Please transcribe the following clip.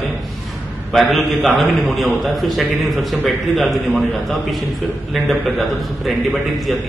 हैं। वायरल के कारण भी निमोनिया होता है, फिर second infection bacteria के कारण भी निमोनिया जाता है, पेशेंट फिर लैंड अप कर जाता है, तो फिर एंटीबायोटिक दी जाती है।